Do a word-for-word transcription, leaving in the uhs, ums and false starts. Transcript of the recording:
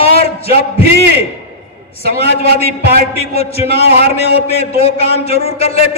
और जब भी समाजवादी पार्टी को चुनाव हारने होते हैं, दो काम जरूर कर लेते।